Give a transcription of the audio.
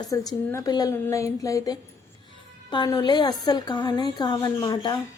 అసలు చిన్న పిల్లలు ఉన్న ఇంట్లో అయితే పనులే అస్సలు కానే కావన్నమాట.